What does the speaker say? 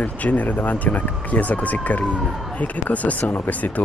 Del genere davanti a una chiesa così carina. E che cosa sono questi tubi?